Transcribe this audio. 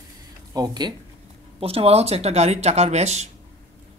ওকে, প্রশ্নে বলা হচ্ছে একটা গাড়ির চাকার ব্যাস।